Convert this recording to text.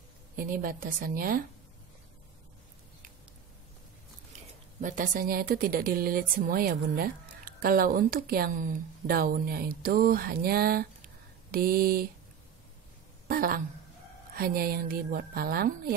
Ini batasannya. Batasannya itu tidak dililit semua ya Bunda. Kalau untuk yang daunnya itu hanya di palang, hanya yang dibuat palang.